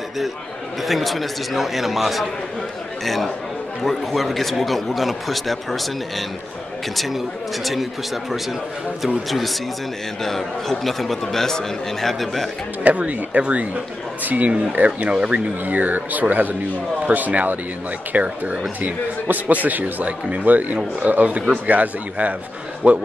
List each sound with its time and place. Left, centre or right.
0.8 s a man's voice: centre
3.8 s a man's voice: centre
7.6 s a man's voice: centre
12.8 s speech: right
14.9 s speech: right
15.6 s speech: right
18.8 s speech: right
21.3 s speech: right